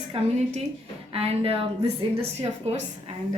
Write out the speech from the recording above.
Community and this industry, of course, and.